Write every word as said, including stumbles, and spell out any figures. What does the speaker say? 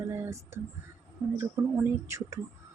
আসতাম, মানে যখন অনেক ছোট।